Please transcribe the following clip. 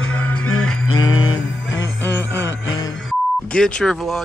Get your vlog.